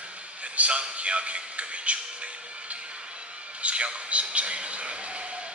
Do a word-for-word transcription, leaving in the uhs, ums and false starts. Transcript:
इंसान की आंखें कभी झूठ नहीं बोलती, उसकी आंखों में सच्चाई नजर आती है।